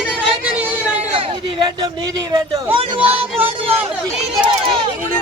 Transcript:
நீதி வேண்டும், நீதி வேண்டும்.